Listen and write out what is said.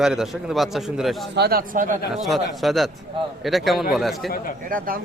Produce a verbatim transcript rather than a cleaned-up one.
ভারী দর্শক, কিন্তু বাচ্চা সুন্দর আসছে। ছয় দাঁত, ছয় দাঁত। ছয় দাঁত। এটা কেমন বলে আজকে? এটা দাম।